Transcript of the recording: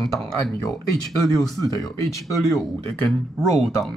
档案，有 H264的，有 H265的，跟 RAW 档。